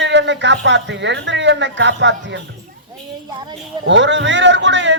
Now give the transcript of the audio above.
என்னை காப்பாத்து, எழுந்திரு என்னை காப்பாத்து என்று ஒரு வீரர் கூட.